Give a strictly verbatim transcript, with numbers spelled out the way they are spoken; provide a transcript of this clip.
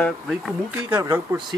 Vem com o muque aí, cara, joga por cima.